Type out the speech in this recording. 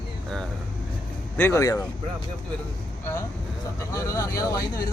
ആ, നിനക്കറിയാമോ?